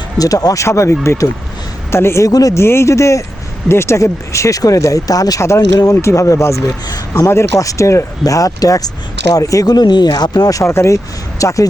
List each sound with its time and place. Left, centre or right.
0.2 s speech: left
2.3 s speech: left
2.6 s speech: left